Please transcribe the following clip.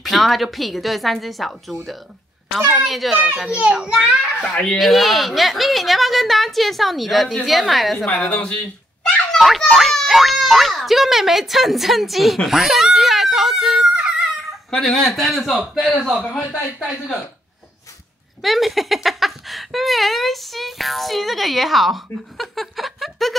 然后它就 pig，对，三只小猪的，然后后面就有三只小猪。大野狼。 Miki，你要不要跟大家介绍你的？你今天买了什么？买的东西。结果妹妹趁机来偷吃。快点快点，带着手，带着手，赶快带这个。妹妹，妹妹在那边吸吸这个也好。这个。